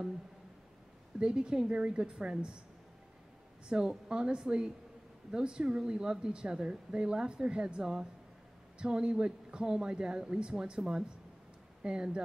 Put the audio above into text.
they became very good friends. So honestly, those two really loved each other. They laughed their heads off. Tony would call my dad at least once a month. And